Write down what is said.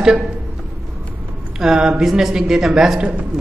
Business लिख देते हैं, बेस्ट।